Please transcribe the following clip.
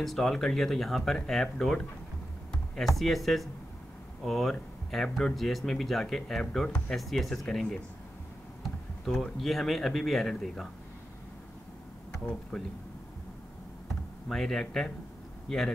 Install कर लिया तो यहाँ पर app.scss और app.js में भी जाके app.scss करेंगे तो ये हमें अभी भी एरर देगा। होपफुली माई रिएक्ट है, ये एरर।